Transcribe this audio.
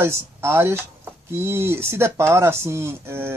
Áreas que se depara assim.